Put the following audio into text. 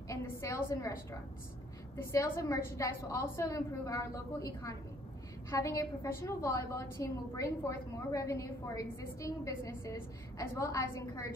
And the sales in restaurants. The sales of merchandise will also improve our local economy. Having a professional volleyball team will bring forth more revenue for existing businesses as well as encourage